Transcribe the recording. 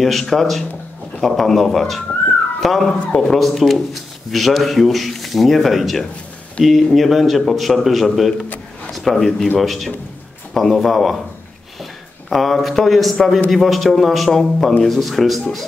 Mieszkać, a panować. Tam po prostu grzech już nie wejdzie i nie będzie potrzeby, żeby sprawiedliwość panowała. A kto jest sprawiedliwością naszą? Pan Jezus Chrystus.